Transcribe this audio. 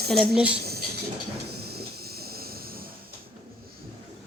Gelebilir.